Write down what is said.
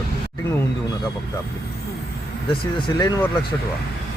होऊन देऊ नका फक्त आपली. जशी जशी लाईनवर लक्ष ठेवा.